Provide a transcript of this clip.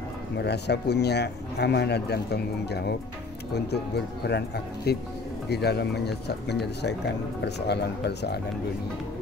Merasa punya amanat dan tanggung jawab untuk berperan aktif di dalam menyelesaikan persoalan-persoalan dunia.